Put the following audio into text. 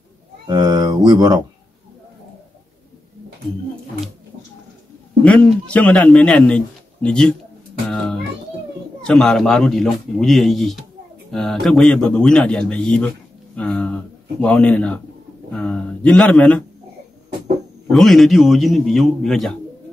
Wi̱i̱ bärɔw. Ŋän cäŋ dan mëë nɛn ni ji̱. Cä maar maar mi di̱i̱t lɔ̱ŋ wi̱c yɛ yi̱. Kä guɛy yɛ bä wi̱c na diaal bɛ yi̱ bä. Wa wä nɛn na. Ji̱n la̱r mɛnä. Luɔ̱ŋ in di ɣöö ji̱n bi yio̱w bikɛ ja̱.